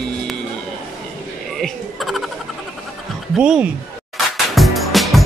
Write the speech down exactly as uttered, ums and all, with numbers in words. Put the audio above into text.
Boom!